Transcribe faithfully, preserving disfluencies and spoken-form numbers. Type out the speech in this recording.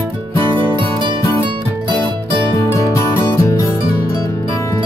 (no speech)